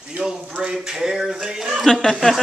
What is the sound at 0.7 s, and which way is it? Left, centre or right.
Speech, centre.